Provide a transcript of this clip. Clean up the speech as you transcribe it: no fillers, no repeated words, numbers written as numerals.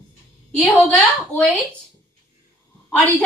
ये हो गया OH और इधर।